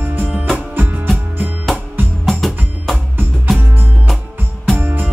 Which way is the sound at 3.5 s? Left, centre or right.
Right.